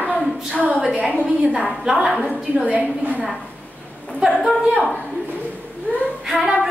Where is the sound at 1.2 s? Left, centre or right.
Right.